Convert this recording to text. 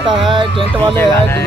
है, टेंट वाले हैं।